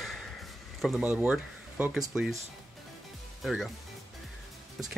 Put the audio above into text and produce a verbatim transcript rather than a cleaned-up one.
From the motherboard. Focus, please. There we go. This